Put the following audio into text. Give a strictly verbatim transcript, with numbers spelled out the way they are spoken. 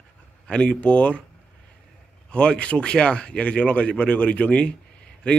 Hani ki por hoi sokhia ya ke jelo ka baru ka jongi.